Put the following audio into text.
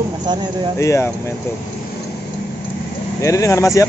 Kasarnya itu ya. Iya, momentum. Ya, ini dengan Mas siapa?